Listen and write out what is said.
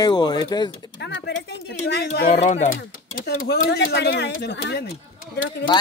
Juego, este es Cama, pero este es individual. Dos rondas. Este juego es individual de los que vienen. De los que vienen.